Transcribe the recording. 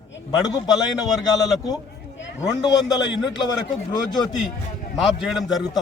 బడుగు బలైన వర్గాలకు 200 యూనిట్ల వరకు గృహజ్యోతి మాఫ్ చేయడం జరుగుతుంది.